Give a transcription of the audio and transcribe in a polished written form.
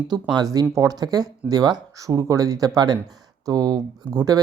5 দিন পর থেকে দেওয়া শুরু করে দিতে পারেন। তো ঘুঁটে।